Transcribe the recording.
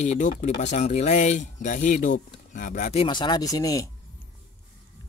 Hidup, dipasang relay nggak hidup. Nah, berarti masalah di sini.